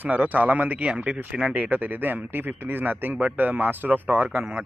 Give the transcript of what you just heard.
చాలా మందికి MT-15 అంటే ఏంటో తెలియదు. MT-15 is nothing but master of torque అనమాట.